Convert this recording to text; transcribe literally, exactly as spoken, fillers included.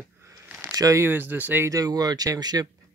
Show you is this A E W World Championship.